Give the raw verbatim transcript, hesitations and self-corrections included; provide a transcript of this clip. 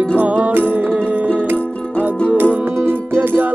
ঘরে আগুনকে।